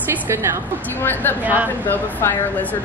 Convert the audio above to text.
Tastes good now. Do you want the Poppin' Boba Fire Lizard